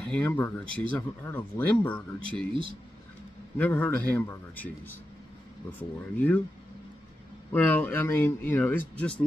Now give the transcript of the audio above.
Hamburger cheese. I've heard of Limburger cheese. Never heard of hamburger cheese before. Have you? Well, I mean, you know, it's just